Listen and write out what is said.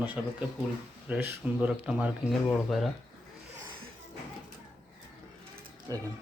সাপেক্ষে full fresh সুন্দর একটা মার্কিংয়ের বড় পায়রা। দেখেন।